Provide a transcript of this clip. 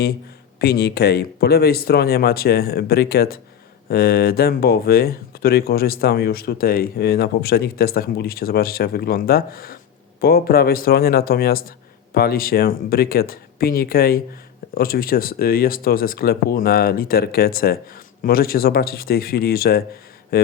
Pini K. Po lewej stronie macie brykiet dębowy, który korzystam już tutaj na poprzednich testach, mogliście zobaczyć, jak wygląda. Po prawej stronie natomiast pali się brykiet Pini K. Oczywiście jest to ze sklepu na literkę C. Możecie zobaczyć w tej chwili, że